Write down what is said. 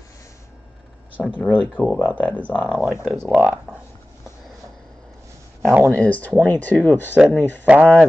Something really cool about that design. I like those a lot. That one is 22 of 75.